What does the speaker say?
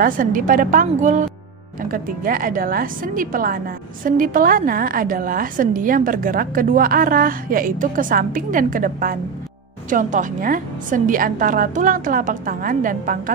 Sendi pada panggul. Yang ketiga adalah sendi pelana. Sendi pelana adalah sendi yang bergerak kedua arah, yaitu ke samping dan ke depan. Contohnya, sendi antara tulang telapak tangan dan pangkal.